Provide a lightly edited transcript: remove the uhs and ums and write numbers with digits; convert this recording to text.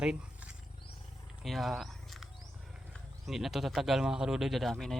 Rin. Kaya hindi na to tatagal, mga kadudoy, dadami na.